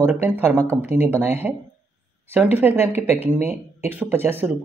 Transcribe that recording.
Morepen pharma company ने बनाया है। 75 ग्राम की पैकिंग में 185 रुपये।